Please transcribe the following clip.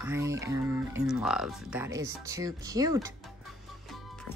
I am in love. That is too cute. For